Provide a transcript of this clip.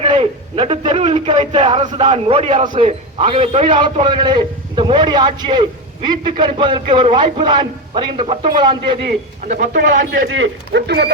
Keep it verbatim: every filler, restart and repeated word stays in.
நடுத்தெருவில் நிற்க வைத்த அரசுதான் மோடி அரசு. ஆகவே தொழிலாளர் தோழர்களே, இந்த மோடி ஆட்சியை வீட்டுக்கு அனுப்புவதற்கு ஒரு வாய்ப்பு தான் வருகின்ற பத்தொன்பதாம் தேதி. அந்த பத்தொன்பதாம் தேதி ஒட்டுமொத்த.